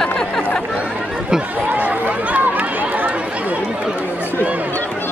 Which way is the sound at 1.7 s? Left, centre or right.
Right.